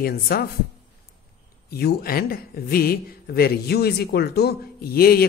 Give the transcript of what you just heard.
Of u and v, where u is equal to ax.